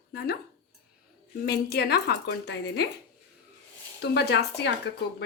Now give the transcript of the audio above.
ನಾನು ಮೆಂತ್ಯನ ಹಾಕ್ಕೊಳ್ತಾ ಇದ್ದೀನಿ. ತುಂಬ ಜಾಸ್ತಿ ಹಾಕಕ್ಕೆ ಹೋಗ್ಬೇಡಿ.